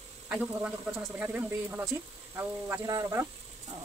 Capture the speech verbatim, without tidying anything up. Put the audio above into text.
I Hope ଭଗବାନଙ୍କ କୃପାରୁ ସମସ୍ତେ ବଢ଼ିଆ ଥିବେ। ମୁଁ ବି ଭଲ ଅଛି। ଆଉ ଆଜି ହେଲା ରବିବାର।